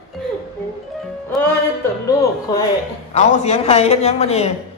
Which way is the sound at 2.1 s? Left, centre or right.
Centre.